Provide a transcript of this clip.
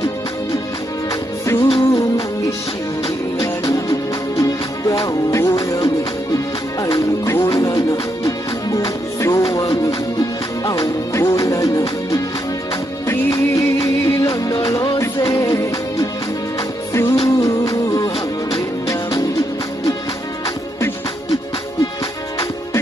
Zungangishilana dawo yami ayikholana, buso wami awukholana, ilondoloze zuhambe nami.